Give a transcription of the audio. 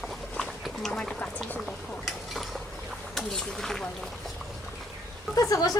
মামা একটু কাছে এসে দেখো, দেখে কিছু বলো। বসো।